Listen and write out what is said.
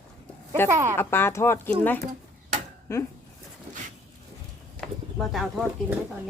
จะ แสบ เอาปลาทอดกินไหม ว่าจะเอาทอดกินไหมตอนนี้?